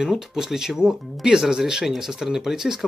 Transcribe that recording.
Минут, после чего без разрешения со стороны полицейского.